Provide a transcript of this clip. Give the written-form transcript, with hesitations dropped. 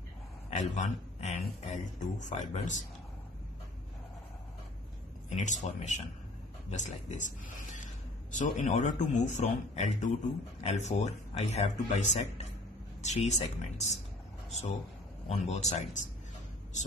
L1 and L2 fibers in its formation, just like this. So in order to move from L2 to L4, I have to bisect three segments, so on both sides. So